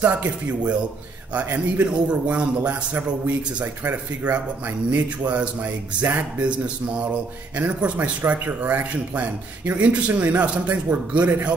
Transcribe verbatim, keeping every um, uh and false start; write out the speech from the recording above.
Stuck, if you will, uh, and even overwhelmed the last several weeks as I try to figure out what my niche was, my exact business model, and then of course my structure or action plan. You know, interestingly enough, sometimes we're good at helping.